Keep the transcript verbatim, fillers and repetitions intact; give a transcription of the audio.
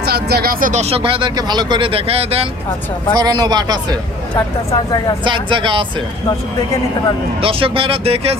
চার জায়গা আছে, দর্শক ভাইদেরকে ভালো করে দেখায় দেন। আচ্ছা, ছড়ানো বাট আছে। চারটা চার জায়গা আছে। চার জায়গা আছে। দর্শক দেখে নিতে পারবে। দর্শক ভাইরা দেখে।